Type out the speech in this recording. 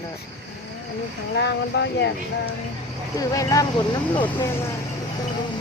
อันนี้ข้างล่างมันบ่แยกล่าง ซื้อไว้ล่างบนน้ำโหลดแม่ว่า